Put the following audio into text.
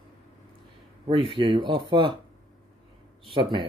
Review offer, submit.